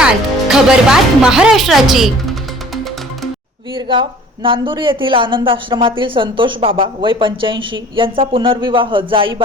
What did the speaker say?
खबरबात महाराष्ट्राची. वीरगाव नांदूर येथील आनंद आश्रमातील संतोष बाबा वय 85 यांचा पुनर्विवाह जाई.